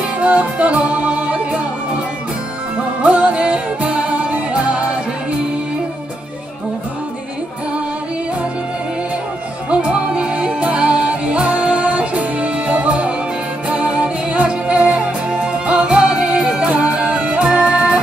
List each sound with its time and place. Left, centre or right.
0.2 s music: right
3.0 s music: right
9.7 s music: right